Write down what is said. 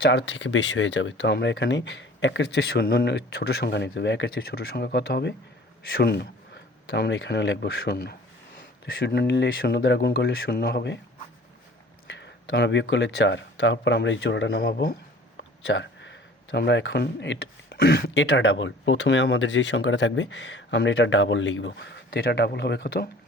4 থেকে বেশি হয়ে যাবে। তো আমরা এখানে একের চেয়ে শূন্য ছোটো সংখ্যা নিতে হবে। একের চেয়ে ছোটো সংখ্যা কত হবে? 0। তো আমরা এখানে লিখব 0। তো 0 নিলে 0 দ্বারা গুণ করলে 0 হবে। তো আমরা বিয়োগ করলে 4, তারপর আমরা এই জোড়াটা নামাবো 4। তো আমরা এখন এটা ডাবল, প্রথমে আমাদের যেই সংখ্যাটা থাকবে আমরা এটা ডাবল লিখব। তো এটা ডাবল হবে কত?